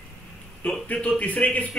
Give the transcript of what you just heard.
तो तीसरे की स्पीड।